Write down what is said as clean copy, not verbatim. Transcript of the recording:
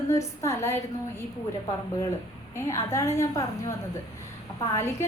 ഒരു സ്ഥലമായിരുന്നു ഈ പൂരപ്പറമ്പുകൾ. അതാണ് ഞാൻ പറഞ്ഞു വന്നത്. അപ്പോൾ ആലിക്ക്.